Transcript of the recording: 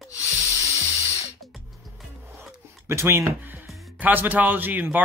Between cosmetology and